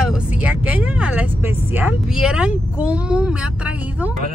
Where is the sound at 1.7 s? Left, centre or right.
Centre.